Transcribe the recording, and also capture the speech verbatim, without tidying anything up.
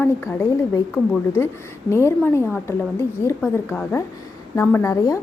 கடையில் வைக்கும் பொழுது நேர்மறை ஆற்றலை வந்து ஈர்ப்பதற்காக நம்ம நிறையா.